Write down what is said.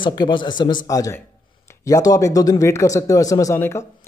सबके पास SMS आ जाए। या तो आप एक दो दिन वेट कर सकते हो SMS आने का।